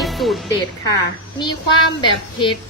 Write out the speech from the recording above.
สูตรเด็ดค่ะ มีความแบบเผ็ด